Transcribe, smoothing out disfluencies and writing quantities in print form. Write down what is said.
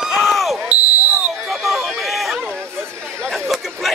Oh! Oh, come on, man! That's fucking play.